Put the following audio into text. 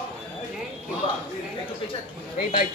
এই।